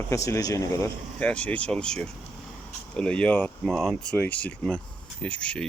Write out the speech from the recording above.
Arka sileceğine kadar her şey çalışıyor. Öyle yağ atma, su eksiltme, hiçbir şey.